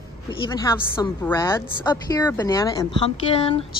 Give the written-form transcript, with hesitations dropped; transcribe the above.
We even have some breads up here, banana and pumpkin.